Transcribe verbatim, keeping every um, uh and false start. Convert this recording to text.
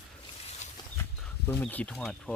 เบิ่งมันคิดฮอดพ่อ